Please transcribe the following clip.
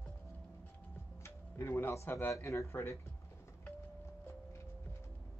Anyone else have that inner critic?